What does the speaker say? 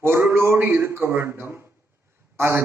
பொருளோடு இருக்க வேண்டும். அது.